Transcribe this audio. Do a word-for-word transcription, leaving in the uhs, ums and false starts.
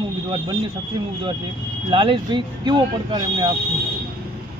ઉમેદવાર, બંને સક્ષમ ઉમેદવાર છે. લાલેશભાઈ કેવો પડકાર એમને આપશો?